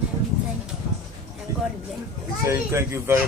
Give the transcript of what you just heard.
Thank you. And God bless. Say thank you very.